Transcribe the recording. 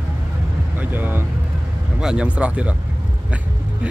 ហើយយកមកញ៉ាំស្រស់ទៀតហ៎។